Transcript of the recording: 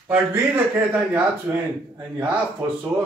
Bald wieder geht ein Jahr zu Ende, ein Jahr voll Sorgen.